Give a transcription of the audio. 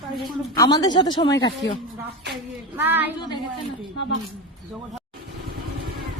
আমাদের সাথে সময় কাটিও। বাই।